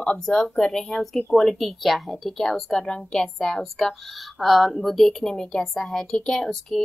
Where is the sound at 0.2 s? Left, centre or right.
Centre.